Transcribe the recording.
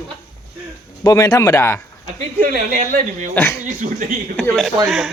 บ่แม่นธรรมดา อันติดเครื่องแล้วแล่นเลยนี่แม่ โอ้ย สุดเลย นี่มันปล่อยบัก